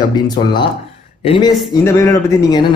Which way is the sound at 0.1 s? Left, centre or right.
Centre.